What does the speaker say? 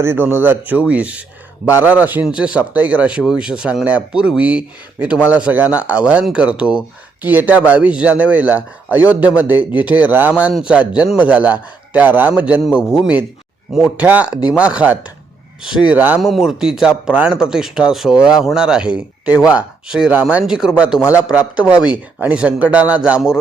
2024 12 राशींचे साप्ताहिक राशी भविष्य सांगण्यापूर्वी मी तुम्हाला सगळ्यांना आवाहन करतो की येत्या 22 जानेवारीला अयोध्येमध्ये जिथे रामांचा जन्म झाला त्या रामजन्मभूमीत मोठ्या दिमाखात श्रीराममूर्तीचा प्राणप्रतिष्ठा सोहळा होणार आहे. तेव्हा श्रीरामांची कृपा तुम्हाला प्राप्त व्हावी आणि संकटांना.